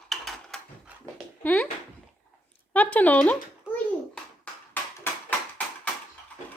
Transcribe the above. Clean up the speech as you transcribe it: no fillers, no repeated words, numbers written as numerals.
Hı? Ne yapacaksın oğlum?